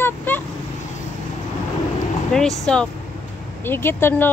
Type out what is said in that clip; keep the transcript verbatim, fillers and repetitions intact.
Very soft. You get to know.